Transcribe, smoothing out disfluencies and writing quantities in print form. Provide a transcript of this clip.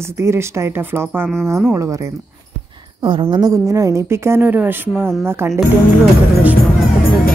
തീരെ ഇഷ്ടമായിട്ടാണ് ഫ്ലോപ്പാണെന്നാണ് ഓള് പറയുന്നത്. ഉറങ്ങുന്ന കുഞ്ഞിനെ എണീപ്പിക്കാനൊരു വിഷമം, എന്നാൽ കണ്ടിട്ടെങ്കിലും ഒക്കെ ഒരു വിഷമം, മൊത്തത്തിലൊരു.